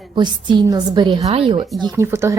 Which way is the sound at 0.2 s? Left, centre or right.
Centre.